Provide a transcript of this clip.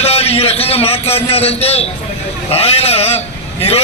ఈ రకంగా మాట్లాడినారంటే ఆయన ఈరోజు.